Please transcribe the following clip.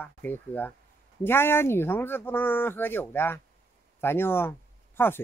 可以喝。你像要女同志不能喝酒的，咱就泡水。